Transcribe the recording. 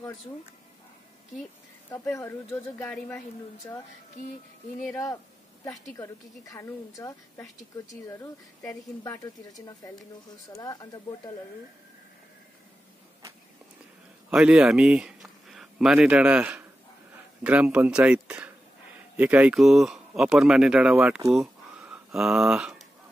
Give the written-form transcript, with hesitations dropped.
गर्छु कि तपाईहरू जो जो गाडीमा हिँड्नुहुन्छ कि हिँडेर प्लास्टिकहरू के के खानुहुन्छ, प्लास्टिकको चिजहरू त्यहाँदेखि बाटोतिर चाहिँ नफालिदिनुहोस् होला। अन्त बोतलहरू। अहिले हामी मानेडाँडा ग्राम पञ्चायत एकाइको अप्पर मानेडाँडा वार्डको।